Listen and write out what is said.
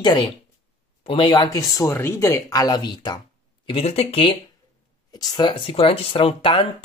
O meglio anche sorridere alla vita. E vedrete che sicuramente ci saranno tante